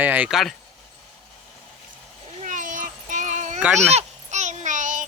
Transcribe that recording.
आहे, काढ काढ ना.